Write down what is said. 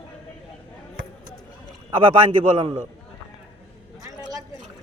আবার পানি দিয়ে বল আনলো।